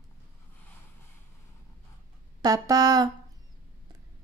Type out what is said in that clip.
Papa.